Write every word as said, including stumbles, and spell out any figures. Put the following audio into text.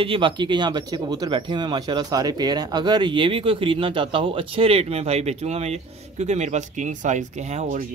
जी बाकी के यहाँ बच्चे कबूतर बैठे हुए हैं माशाल्लाह, सारे पेयर हैं। अगर ये भी कोई ख़रीदना चाहता हो अच्छे रेट में भाई बेचूंगा मैं ये, क्योंकि मेरे पास किंग साइज़ के हैं और ये।